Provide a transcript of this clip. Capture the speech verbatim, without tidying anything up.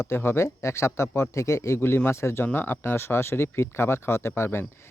হবে। এক সপ্তাহ পর থেকে এগুলি মাছের জন্য আপনারা সরাসরি ফিড খাবার খাওয়াতে পারবেন।